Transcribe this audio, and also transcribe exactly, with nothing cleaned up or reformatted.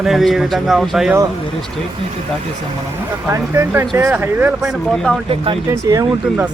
అనేవి ఏ విధంగా ఉంటాయో. వేరే స్టేట్ అయితే దాటేసాం మనము. కంటెంట్ అంటే హైవేల పైన పోతా ఉంటే కంటెంట్ ఏముంటుంది?